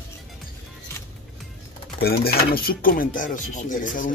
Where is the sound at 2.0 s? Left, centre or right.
Left.